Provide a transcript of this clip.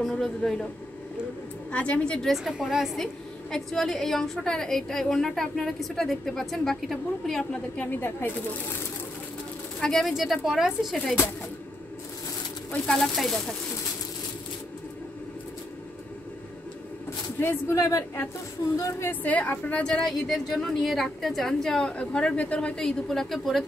অনুরোধ রইল। আজ আমি যে ড্রেসটা পরা আছি, অ্যাকচুয়ালি এই অংশটা, এইটা ওড়নাটা আপনারা কিছুটা দেখতে পাচ্ছেন, বাকিটা পুরোপুরি আপনাদেরকে আমি দেখাই দেবো। আগে আমি যেটা পরা আছি সেটাই দেখাই, ওই কালারটাই দেখাচ্ছি। ড্রেসগুলো এবার এত সুন্দর হয়েছে, আপনারা যারা ঈদের জন্য নিয়ে রাখতে চান, যা ঘরের ভেতর হয়তো ঈদ উপলক্ষে পরে।